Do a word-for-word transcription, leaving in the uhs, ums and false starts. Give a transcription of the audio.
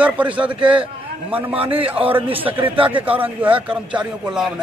नगर परिषद के मनमानी और निष्क्रियता के कारण जो है कर्मचारियों को लाभ नहीं।